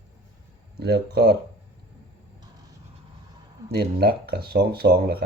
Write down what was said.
แล้วก็เน้นหนักกับ22ล่ะครับ